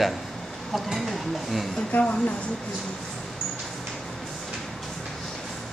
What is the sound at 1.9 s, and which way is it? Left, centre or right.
Speech, left.